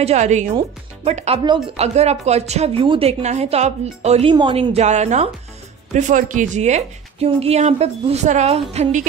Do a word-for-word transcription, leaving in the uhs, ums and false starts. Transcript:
जा रही हूँ, बट आप लोग अगर आपको अच्छा व्यू देखना है तो आप अर्ली मॉर्निंग जाना प्रेफर कीजिए, क्योंकि यहाँ पे बहुत सारा ठंडी के।